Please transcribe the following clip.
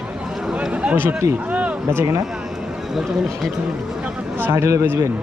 65। বেচে কিনা? 60 হলে বেচবেন।